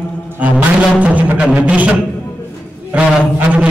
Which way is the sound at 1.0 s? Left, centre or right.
Centre.